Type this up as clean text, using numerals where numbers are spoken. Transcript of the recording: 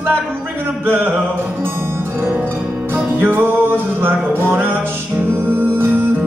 Like ringing a bell. Yours is like a worn-out shoe.